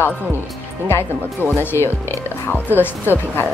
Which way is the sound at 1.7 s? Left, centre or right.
Left.